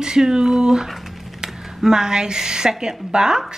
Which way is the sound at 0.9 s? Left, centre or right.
Centre.